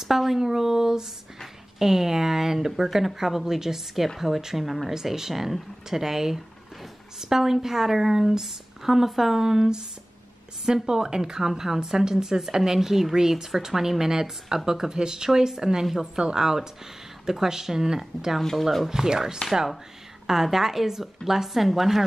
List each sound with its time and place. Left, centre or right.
0.0 s a sound: centre
1.8 s a woman's voice: centre
18.6 s speech: centre
18.9 s a woman's voice: centre